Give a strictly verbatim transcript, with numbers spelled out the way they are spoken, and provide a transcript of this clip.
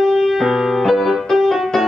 (no speech)